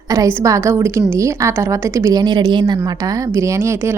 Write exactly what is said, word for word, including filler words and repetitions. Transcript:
Rice బాగా ఉడికింది. ఆ తర్వాత అయితే బిర్యానీ రెడీ అయిందనమాట. బిర్యానీ అయితే.